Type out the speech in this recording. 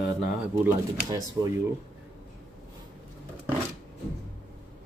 Now I would like to test for you.